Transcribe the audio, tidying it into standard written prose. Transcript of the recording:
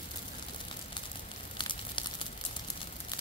(no speech)